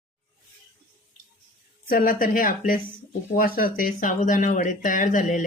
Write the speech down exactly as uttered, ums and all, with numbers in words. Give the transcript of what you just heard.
चला तर हे आपले उपवासाचे साबुदाणा वडे तयार झालेले.